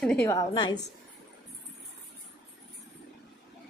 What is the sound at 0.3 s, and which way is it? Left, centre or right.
Speech, centre.